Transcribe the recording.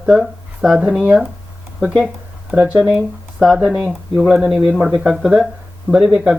ಸಾಧನೀಯ, okay, ರಚನೆ, ಸಾಧನೆ ಇವುಗಳನ್ನು ನೀವೇನು ಮಾಡಬೇಕಾಗ್ತದೆ? ಬರಿಬೇಕಾಗ್ತದೆ.